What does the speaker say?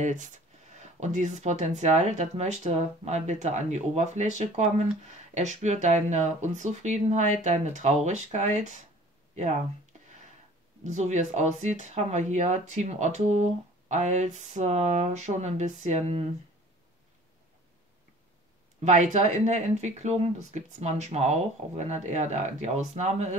Und dieses Potenzial, das möchte mal bitte an die Oberfläche kommen. Er spürt deine Unzufriedenheit, deine Traurigkeit. Ja, so wie es aussieht, haben wir hier Team Otto als schon ein bisschen weiter in der Entwicklung. Das gibt es manchmal auch, auch wenn das eher die Ausnahme